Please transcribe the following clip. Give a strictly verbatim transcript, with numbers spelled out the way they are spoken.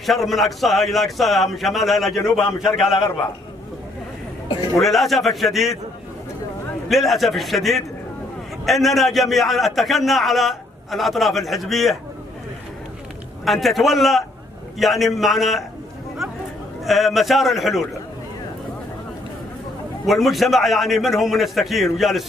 شر من أقصاها إلى أقصاها، من شمالها إلى جنوبها، من شرقها إلى غربها. وللأسف الشديد، للأسف الشديد أننا جميعا اتكلنا على الأطراف الحزبية أن تتولى يعني معنا مسار الحلول، والمجتمع يعني منهم من السكين وجالس.